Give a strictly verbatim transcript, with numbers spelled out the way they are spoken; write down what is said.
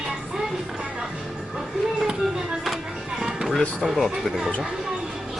원래 쓰던 건 어떻게 된 거죠?